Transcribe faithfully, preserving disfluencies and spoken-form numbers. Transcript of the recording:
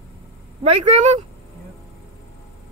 Right, Grandma? Yep.